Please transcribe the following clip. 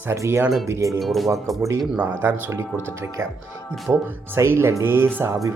சரியான பிரியாணியை உருவாக்க முடியும். நான் அதான் சொல்லி கொடுத்துட்ருக்கேன். இப்போது சைடில் லேசாக ஆவி.